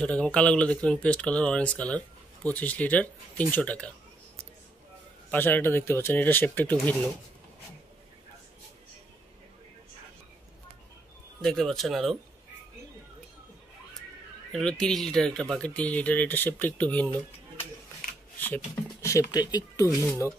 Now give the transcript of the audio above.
টাকা। কালারগুলো দেখতে পাচ্ছেন, paste colour, orange colour, 25 litre 300 টাকা। পাশে আরেকটা দেখতে পাচ্ছেন, এটা শেপটা একটু ভিন্ন দেখতে পাচ্ছেন। আরও এটা হলো 30 লিটার একটা বাকেট, 30 লিটার, এটা শেপটা একটু ভিন্ন, শেপটা একটু ভিন্ন।